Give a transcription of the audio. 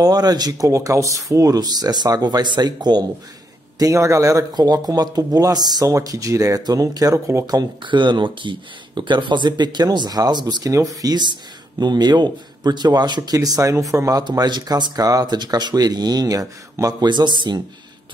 Na hora de colocar os furos, essa água vai sair como? Tem uma galera que coloca uma tubulação aqui direto. Eu não quero colocar um cano aqui. Eu quero fazer pequenos rasgos, que nem eu fiz no meu, porque eu acho que ele sai num formato mais de cascata, de cachoeirinha, uma coisa assim.